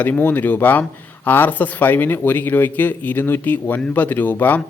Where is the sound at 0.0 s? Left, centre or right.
Left.